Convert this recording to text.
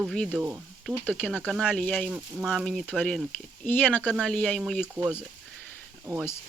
Відео. Тут таки на каналі "Я і мамині тваринки". І є на каналі "Я і мої кози". Ось.